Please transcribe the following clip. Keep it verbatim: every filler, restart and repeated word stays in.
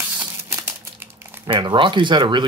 Man, the Rockies had a really